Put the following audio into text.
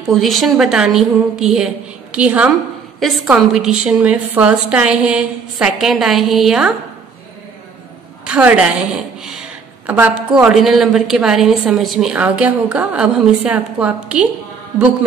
Position बतानी होती है कि हम इस कंपटीशन में फर्स्ट आए हैं, सेकंड आए हैं या थर्ड आए हैं। अब आपको ऑर्डिनल नंबर के बारे में समझ में आ गया होगा। अब हम इसे आपको आपकी बुक में।